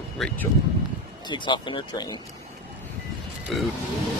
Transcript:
Rachel takes off in her train. Food.